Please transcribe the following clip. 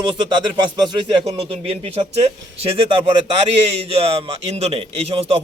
বছর তাদের পাঁচ পাঁচ রয়েছে, এখন নতুন বিএনপি সাজছে সেজে তারপরে তারই এই ইন্ধনে এই সমস্ত।